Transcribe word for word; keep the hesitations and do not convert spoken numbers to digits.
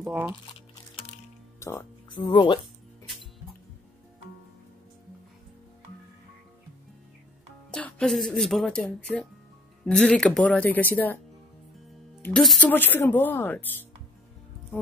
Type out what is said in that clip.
Ball. Roll it. There's this ball right there. See that? There's like a ball right there. You guys see that? There's so much freaking balls.